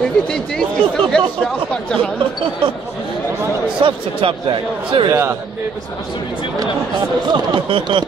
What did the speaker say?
If he DDs, he still gets Strauss back to hand. Such a tough deck. Seriously. Yeah.